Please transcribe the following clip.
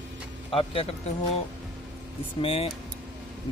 आप क्या करते हो, इसमें।